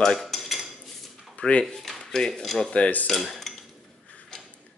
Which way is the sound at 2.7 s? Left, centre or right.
Left.